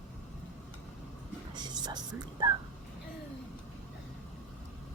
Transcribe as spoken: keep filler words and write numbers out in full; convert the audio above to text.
맛있었습니다.